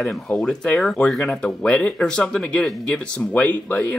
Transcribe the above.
him hold it there, or you're going to have to wet it or something to get it, give it some weight. But, you